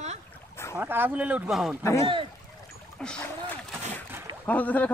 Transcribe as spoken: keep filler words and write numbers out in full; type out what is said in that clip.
আমার কারা তুলে উঠবো এখন।